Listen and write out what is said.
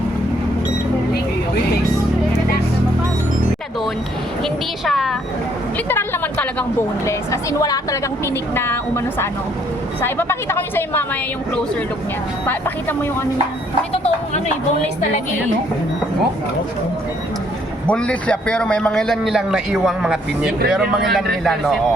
Doon, hindi siya literal naman talagang boneless. As in, wala talagang tinik na umano sa ano. Sa ipapakita ko yun sa mamaya yung closer look niya. Pakita mo yung ano niya. Kasi totoong ano eh, boneless talaga eh. Oh? Boneless siya pero may mga ilan nilang naiwang mga tinik. Pero mga ilan nila, no.